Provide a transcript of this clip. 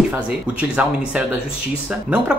de fazer, utilizar o Ministério da Justiça, não para